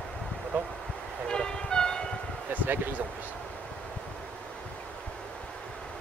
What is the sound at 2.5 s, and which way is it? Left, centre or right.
Basketball bounce, right.